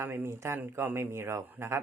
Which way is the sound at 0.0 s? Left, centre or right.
Right.